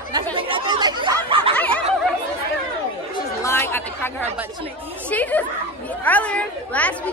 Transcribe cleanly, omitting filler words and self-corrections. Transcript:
She's lying at the crack of her butt cheeks. She just, earlier, last week.